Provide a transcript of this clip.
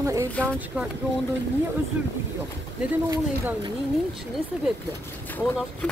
Evden çıkarttı ve ondan niye özür diliyor? Neden o onu evden, niçin, ne sebeple? Ondan